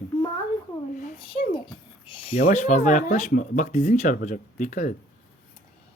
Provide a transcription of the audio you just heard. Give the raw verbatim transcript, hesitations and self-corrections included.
Mavi kullanacağız. Şimdi Yavaş, fazla yaklaşma. Bak dizin çarpacak. Dikkat et.